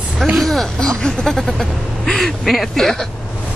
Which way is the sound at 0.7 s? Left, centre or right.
Centre.